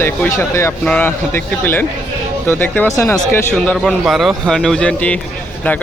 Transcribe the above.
একই সাথে আপনারা দেখতে পেলেন। তো দেখতে পাচ্ছেন আজকে সুন্দরবন 12 নৌযানটি ঢাকা।